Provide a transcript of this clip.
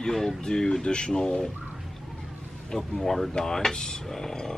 You'll do additional open water dives.